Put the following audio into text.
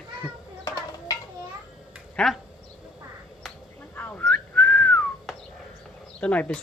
ฮะ มันเอา ตัวหน่อยไป